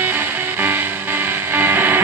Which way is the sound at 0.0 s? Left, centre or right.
Right.